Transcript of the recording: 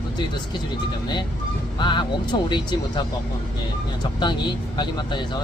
푸트리도 스케줄이 있기 때문에 막 엄청 오래 있지 못할 것 같고, 예, 그냥 적당히 칼리만탄에서